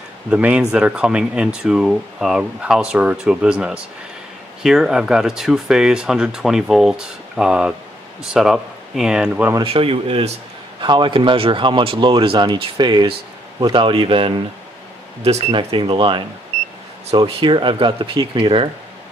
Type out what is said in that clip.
The mains that are coming into a house or to a business. Here I've got a two-phase 120 volt setup, and what I'm going to show you is how I can measure how much load is on each phase without even disconnecting the line. So here I've got the peak meter.